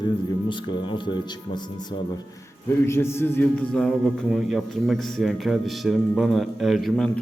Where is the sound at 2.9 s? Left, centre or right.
Centre.